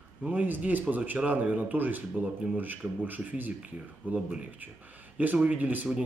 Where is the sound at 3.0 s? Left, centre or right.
Right.